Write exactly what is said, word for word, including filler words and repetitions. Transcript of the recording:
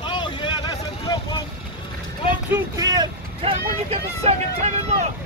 Oh, yeah, that's a good one. One, two, kid. Turn when you get the second, turn it up.